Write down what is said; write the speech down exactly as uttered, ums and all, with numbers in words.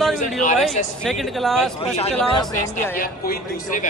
Video भाई, second class, first class. कोई दूसरे।